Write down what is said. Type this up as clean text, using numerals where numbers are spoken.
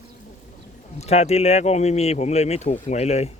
ชาติที่แล้วก็ไม่มีผมเลยไม่ถูกหวยเลย